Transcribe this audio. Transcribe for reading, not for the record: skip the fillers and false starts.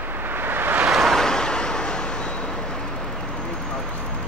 (no speech)